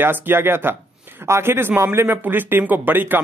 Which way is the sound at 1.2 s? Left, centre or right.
Right.